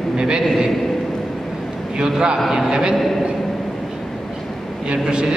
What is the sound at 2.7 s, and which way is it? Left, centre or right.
Speech, right.